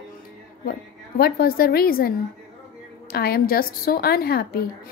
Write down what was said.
What was the reason? I am just so unhappy.